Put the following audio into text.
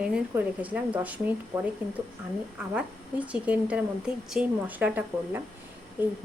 Marinate করে রেখেছিলাম। 10 minute পরে কিন্তু আমি আবার ওই চিকেনটার মধ্যে যেই মশলাটা করলাম, এই।